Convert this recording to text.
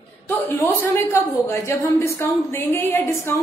तो लॉस हमें कब होगा, जब हम डिस्काउंट देंगे या डिस्काउंट।